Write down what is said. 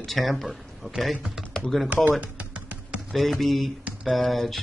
Tamper, okay? We're going to call it Baby Badge.